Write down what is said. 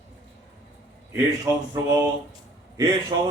হে সহস্রবাহ, হে।